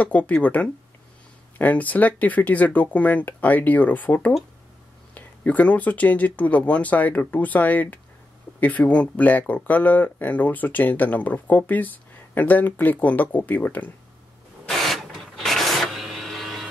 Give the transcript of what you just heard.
The copy button and select if it is a document, ID or a photo. You can also change it to the one side or two side if you want black or color, and also change the number of copies, and then click on the copy button.